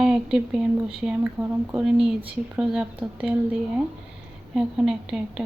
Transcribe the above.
একটি প্যান বসিয়ে আমি গরম করে নিয়েছি পর্যাপ্ত তেল দিয়ে। এখন একটা একটা।